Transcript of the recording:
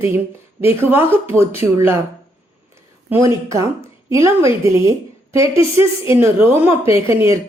வெகுவாக போற்றியுள்ளார். மோனிகா இளம் வயதிலேயே பேட்டிசியஸ் என்னும் ரோம பேகனியர்.